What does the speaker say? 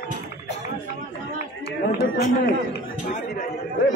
Maksud pendek.